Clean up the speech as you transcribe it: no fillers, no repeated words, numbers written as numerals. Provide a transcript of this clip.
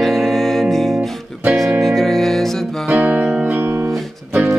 Meni ljubezen igra je za dva.